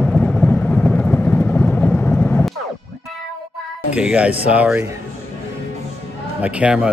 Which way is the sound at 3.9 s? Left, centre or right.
Centre.